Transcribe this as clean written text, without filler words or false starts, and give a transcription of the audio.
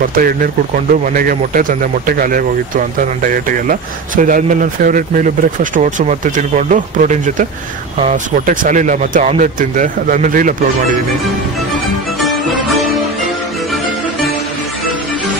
ಬರ್ತಾ ಎಳ್ನೀರು ಕುಡ್ಕೊಂಡು ಮನೆಗೆ ಮೊಟ್ಟೆ ತಂದೆ, ಮೊಟ್ಟೆ ಖಾಲಿಯಾಗಿ ಹೋಗಿತ್ತು ಅಂತ ನನ್ನ ಡಯಟಿಗೆಲ್ಲ. ಸೊ ಇದಾದ್ಮೇಲೆ ನನ್ನ favourite meal breakfast oats ಮತ್ತೆ ತಿನ್ಕೊಂಡು ಪ್ರೋಟೀನ್ ಜೊತೆ, ಹೊಟ್ಟೆಗೆ ಸಾಲಿಲ್ಲ, ಮತ್ತೆ ಆಮ್ಲೆಟ್ ತಿಂದೆ. ಅದಾದ್ಮೇಲೆ ರೀಲ್ ಅಪ್ಲೋಡ್ ಮಾಡಿದ್ದೀನಿ.